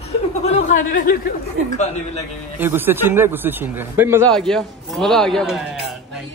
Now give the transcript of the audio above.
वो लोग खाने में लगे हुए हैं। ये गुस्से छीन रहे, गुस्से छीन रहे। भाई मजा आ गया, मजा आ गया भाई।